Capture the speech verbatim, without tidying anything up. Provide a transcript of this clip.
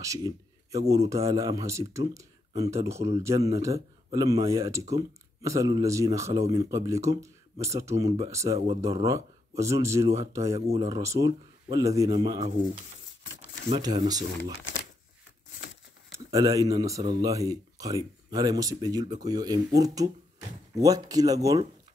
Khashi'in. Yaqulu ta'ala: am hasibtum an tadkhulul jannata walamma ya'tikum mathalu allazina khalaw min qablikum massatuhumul ba'sa wad-darra wa zulzilu hatta yaqula ar-rasul walladhina ma'ahu mata nasrullah ala inna nasrallahi qarib. Haray musidɓe julɓe, ko yo en ɓurtu wakkilagol.